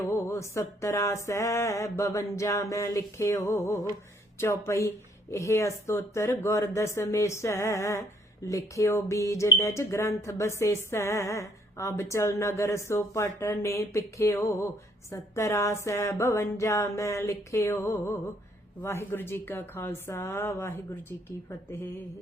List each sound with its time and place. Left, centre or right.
0.0 s speech: left
4.4 s speech: left